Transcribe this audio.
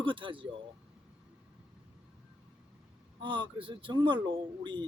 느긋하지요. 그래서 정말로 우리.